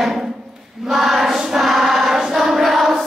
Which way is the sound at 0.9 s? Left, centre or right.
Centre.